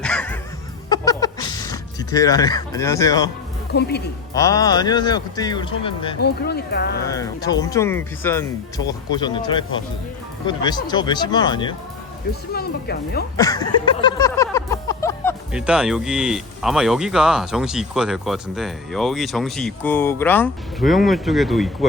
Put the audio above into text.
디테일하네. 안녕하세요. 권PD. 아, 안녕하세요. 그때 이후로 처음 뵙네. 어, 그러니까. 네, 저 엄청 비싼 저거 갖고 오셨네, tripod. 그것도 저거 몇십만 원 아니에요? 몇십만 원밖에 안 해요? 일단 여기 아마 여기가 정식 입구가 될 것 같은데 여기 정식 입구랑 조형물 쪽에도 입구가.